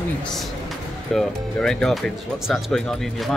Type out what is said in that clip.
Weeks. So your endorphins, what starts going on in your mind?